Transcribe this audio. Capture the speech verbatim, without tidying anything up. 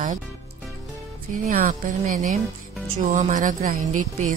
फिर यहाँ पर मैंने जो हमारा ग्राइंडेड पेस्ट।